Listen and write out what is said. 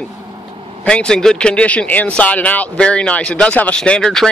Paint's in good condition inside and out, very nice. It does have a standard